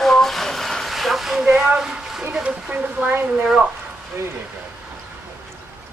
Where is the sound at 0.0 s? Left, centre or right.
Centre.